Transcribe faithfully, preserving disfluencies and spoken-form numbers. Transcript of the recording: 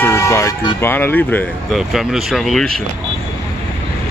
By Cubana Libre, the Feminist Revolution.